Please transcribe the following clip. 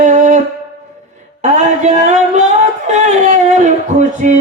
আজ আমাদের খুশি।